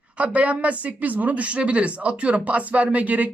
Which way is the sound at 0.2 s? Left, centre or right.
Right.